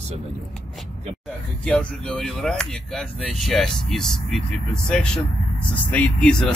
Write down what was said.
На нем. Как я уже говорил ранее, каждая часть из Pre-Treatment Section состоит из